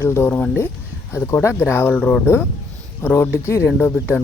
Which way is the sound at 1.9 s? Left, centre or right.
Centre.